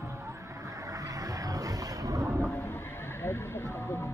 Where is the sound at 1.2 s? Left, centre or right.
Right.